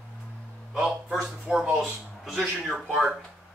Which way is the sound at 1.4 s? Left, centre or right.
Centre.